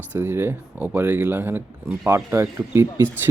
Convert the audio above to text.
আস্তে ধীরে ওপারে গেলাম। এখানে পাড়টা একটু পিচ্ছিল।